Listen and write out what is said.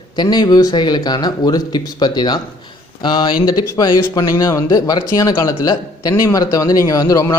தென்னை விவசாயிகளுக்கான ஒரு டிப்ஸ் பற்றி தான். இந்த டிப்ஸ் யூஸ் பண்ணிங்கன்னா வந்து வறட்சியான காலத்தில் தென்னை மரத்தை வந்து நீங்கள் வந்து ரொம்ப நாள்.